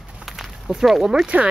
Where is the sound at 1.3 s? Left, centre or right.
Right.